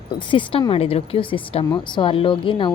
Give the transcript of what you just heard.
System ಮಾಡಿದರು, Q system. So ಅಲ್ಲೋಗಿ ನಾವು.